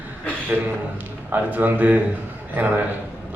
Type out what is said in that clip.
தென் அடுத்து வந்து என்னோட.